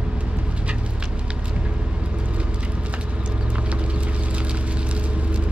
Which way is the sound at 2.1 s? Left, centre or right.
Right.